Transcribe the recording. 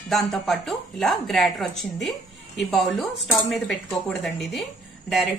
దాంతో పాటు ఇలా గ్రేటర్ వచ్చింది. ఈ బౌల్ స్టవ్ మీద పెట్టుకోకూడదండి, ఇది డైరెక్ట్.